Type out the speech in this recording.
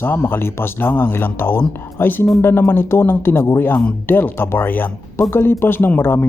Makalipas lang ang ilang taon ay sinundan naman ito ng tinaguriang Delta variant. Pagkalipas ng maraming